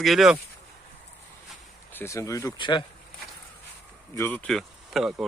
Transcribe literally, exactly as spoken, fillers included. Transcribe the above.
Geliyorum. Sesini duydukça cozutuyor. Bak.